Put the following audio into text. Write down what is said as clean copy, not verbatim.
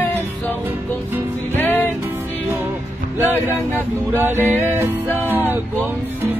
Aún con su silencio, la gran naturaleza con su